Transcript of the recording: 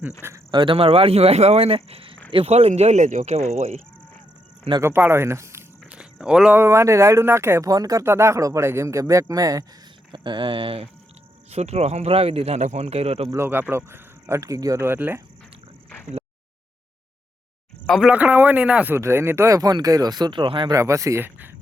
હવે તમારે વાડી વાવ્યા હોય ને એ ફોલીને જોઈ લેજો કેવો હોય, નકર પાડો એને. ઓલો હવે વાંધે રાયડું નાખે, ફોન કરતા દાખલો પડે, કેમ કે બેક મેં સૂત્રો સંભળાવી દીધા હતા. ફોન કર્યો તો બ્લોગ આપણો અટકી ગયો હતો. એટલે અપલખણા હોય ને એ ના સુધરે એની તોય ફોન કર્યો સૂત્રો સાંભળ્યા પછી.